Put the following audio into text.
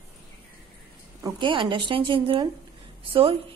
Okay, understand children? So